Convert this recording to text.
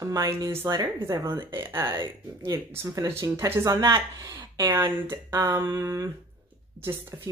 My newsletter, because I have some finishing touches on that, and just a few